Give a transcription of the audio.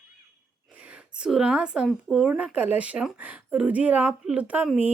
ಸುರಾ ಸಂಪೂರ್ಣ ಕಲಶಂ ರುಧಿರಾಪ್ಲುತ.